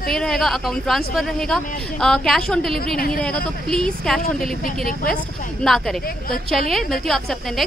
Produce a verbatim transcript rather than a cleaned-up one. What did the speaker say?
पे रहेगा, account transfer रहेगा, cash on delivery नहीं रहेगा, तो please cash on delivery की रिक्वेस्ट ना करें। तो चलिए मिलती हूँ आपसे अपने नेक्स्ट।